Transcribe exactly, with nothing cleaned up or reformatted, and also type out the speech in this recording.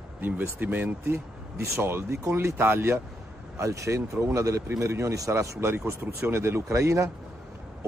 Di investimenti, di soldi, con l'Italia al centro. Una delle prime riunioni sarà sulla ricostruzione dell'Ucraina.